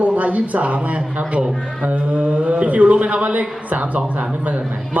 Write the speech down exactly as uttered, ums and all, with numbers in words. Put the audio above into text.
ลงท้ายยี่สิบสามไง ครับผม เออ พี่คิวรู้ไหมครับว่าเลข สาม สอง สามนี่มาจากไหน